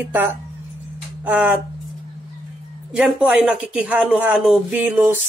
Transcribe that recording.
At yan po ay nakikihalo-halo bilos.